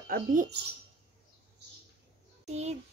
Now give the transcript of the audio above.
अभी।